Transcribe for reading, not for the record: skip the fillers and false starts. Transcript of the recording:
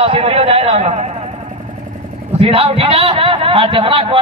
सीधा जाए रहा, सीधा उठी जा। और जितना।